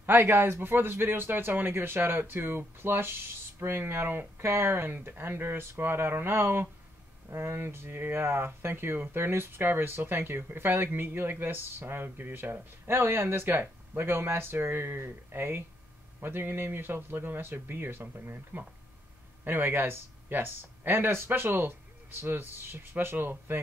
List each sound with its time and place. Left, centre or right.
0.0 s speech: right